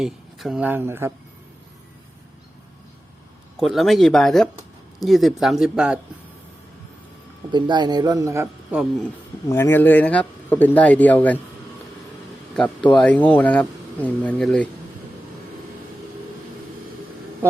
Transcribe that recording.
ข้างล่างนะครับ กดแล้วไม่กี่บาทครับ20-30 บาท ก็เป็นได้ไนล่อนนะครับ ก็เหมือนกันเลยนะครับ ก็เป็นได้เดียวกัน กับตัวไอโง่นะครับนี่เหมือนกันเลย